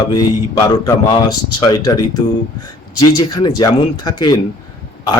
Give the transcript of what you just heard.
এই 12টা মাস 6টা ঋতু, যে যেখানে যেমন থাকেন।